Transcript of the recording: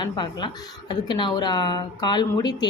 பார்க்கலாம். அதுக்கு நான் ஒரு கால் மூடி.